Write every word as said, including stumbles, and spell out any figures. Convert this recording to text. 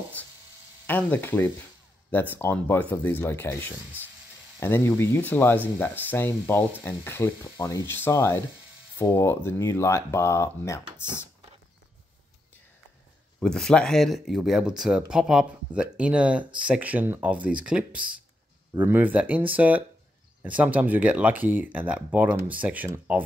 And the clip that's on both of these locations. And then you'll be utilizing that same bolt and clip on each side for the new light bar mounts. With the flathead, you'll be able to pop up the inner section of these clips, remove that insert, and sometimes you'll get lucky and that bottom section of